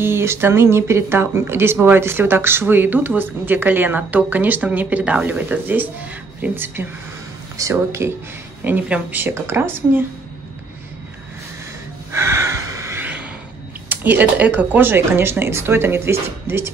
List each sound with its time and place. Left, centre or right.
0.0 s speech: centre
12.1 s snort: centre
13.8 s speech: centre